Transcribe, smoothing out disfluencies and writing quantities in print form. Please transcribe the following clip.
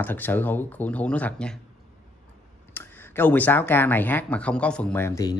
Thật sự Hữu nói thật nha, cái U16K này hát mà không có phần mềm thì.